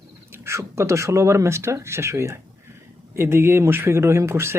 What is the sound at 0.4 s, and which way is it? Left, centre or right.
Speech, right.